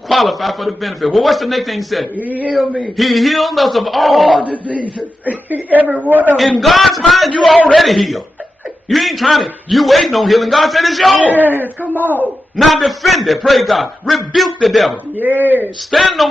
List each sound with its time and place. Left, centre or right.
0.1 s a man's voice: centre
2.1 s a woman's voice: right
2.8 s a man's voice: centre
4.5 s a man's voice: right
6.6 s a man's voice: centre
11.2 s a woman's voice: right
12.5 s a man's voice: centre
15.1 s a woman's voice: right
15.9 s a man's voice: centre